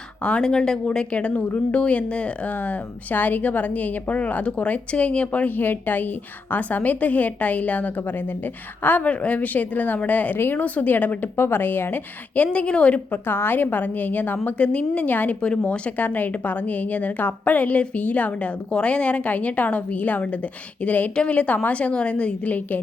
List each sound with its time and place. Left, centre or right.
0.2 s a woman's voice: left
13.2 s a woman's voice: left
15.4 s a woman's voice: centre